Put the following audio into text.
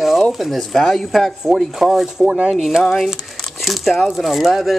Open this value pack, 40 cards, $4.99, 2011.